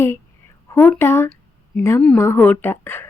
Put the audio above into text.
ಹೋಟ ನಮ್ಮ ಹೋಟ.